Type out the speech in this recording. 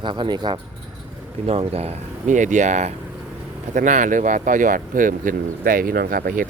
ครับคันนี้ครับ พี่น้องก็มีไอเดีย พัฒนาหรือว่าต่อยอดเพิ่มขึ้นได้พี่น้องครับไปเฮ็ด